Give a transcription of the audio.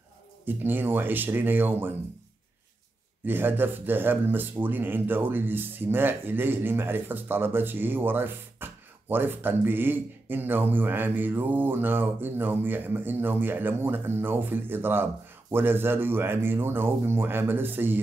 22 يوما لهدف ذهاب المسؤولين عنده للاستماع إليه لمعرفة طلباته ورفقا به. إنهم يعلمون أنه في الإضراب ولا زالوا يعاملونه بمعاملة سيئة.